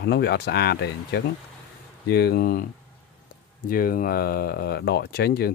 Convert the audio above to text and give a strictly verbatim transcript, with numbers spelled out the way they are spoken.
ហ្នឹងវាអត់ស្អាតទេអញ្ចឹងយើងយើងដកចេញយើង។